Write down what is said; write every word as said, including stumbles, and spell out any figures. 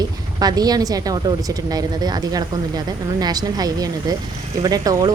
പതിയാണ് ചേട്ടൻ ഓട്ടോ ഓടിച്ചിട്ടുണ്ടായിരുന്നത്, അധികം ഇളക്കൊന്നുമില്ലാതെ. നമ്മൾ നാഷണൽ ഹൈവേ ആണിത്. ഇവിടെ ടോൾ.